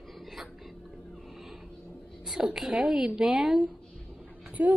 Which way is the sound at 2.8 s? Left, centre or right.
Centre.